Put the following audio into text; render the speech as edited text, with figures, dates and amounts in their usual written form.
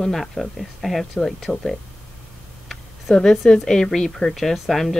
Will not focus. I have to like tilt it. So this is a repurchase. I'm